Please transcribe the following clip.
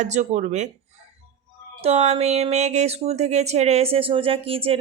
সাহায্য করবে। তো আমি মেয়েকে স্কুল থেকে ছেড়ে এসে সোজা কিচেন।